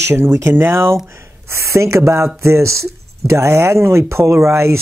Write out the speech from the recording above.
We can now think about this diagonally polarized